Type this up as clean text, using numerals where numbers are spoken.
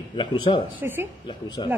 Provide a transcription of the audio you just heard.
Las cruzadas. Sí, sí. Las cruzadas.